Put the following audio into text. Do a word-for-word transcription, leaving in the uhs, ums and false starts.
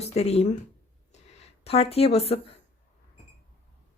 Göstereyim. Tartıya basıp.